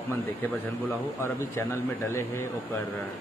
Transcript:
मन देखे बर झन भुलाहू। और अभी चैनल में डले हे ओकर।